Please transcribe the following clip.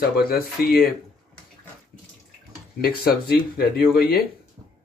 ज़बरदस्त सी ये मिक्स सब्ज़ी रेडी हो गई है।